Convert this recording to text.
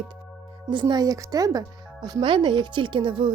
Не знаю, як в тебе, а в мене, як тільки на вулиці.